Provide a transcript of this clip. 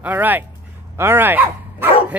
All right. All right.